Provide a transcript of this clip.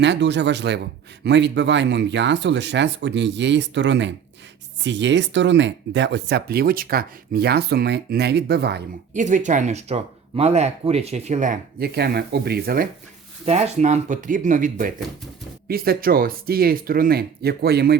Не дуже важливо. Ми відбиваємо м'ясо лише з однієї сторони. З цієї сторони, де оця плівочка, м'ясо ми не відбиваємо. І звичайно, що мале куряче філе, яке ми обрізали, теж нам потрібно відбити. Після чого з тієї сторони, якої ми